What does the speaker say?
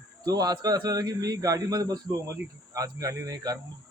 तो आजकाल असं झालं की मी गाडीमध्ये बसलो, माझी आज मी आली नाही कार.